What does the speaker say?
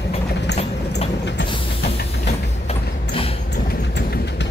(no speech)